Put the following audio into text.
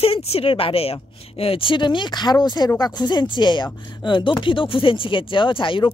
9cm를 말해요. 지름이 가로 세로가 9cm예요. 높이도 9cm겠죠. 자, 이렇게.